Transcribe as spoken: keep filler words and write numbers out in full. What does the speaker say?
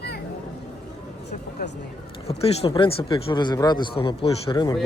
Це показник. Фактично, в принципі, якщо розібратись, то на площі ринок.